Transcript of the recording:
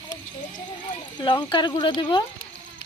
লঙ্কার গুঁড়ো দেব।